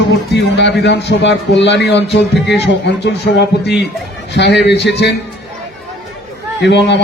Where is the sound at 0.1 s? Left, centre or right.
Left.